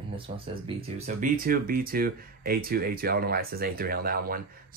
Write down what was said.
And this one says B2. So B2, B2, A2, A2. I don't know why it says A3 on that one.